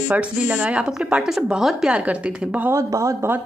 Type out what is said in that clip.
Efforts भी लगाए, आप अपने पार्टनर से बहुत प्यार करते थे, बहुत बहुत बहुत।